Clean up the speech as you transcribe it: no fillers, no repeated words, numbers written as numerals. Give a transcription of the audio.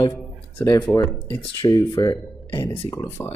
So therefore, it's true for n is equal to 5.